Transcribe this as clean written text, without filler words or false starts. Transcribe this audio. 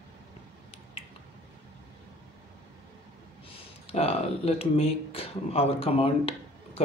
Let make our command.